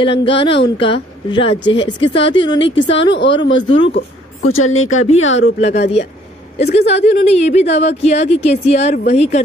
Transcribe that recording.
तेलंगाना उनका राज्य है। इसके साथ ही उन्होंने किसानों और मजदूरों को कुचलने का भी आरोप लगा दिया। इसके साथ ही उन्होंने ये भी दावा किया कि केसीआर वही।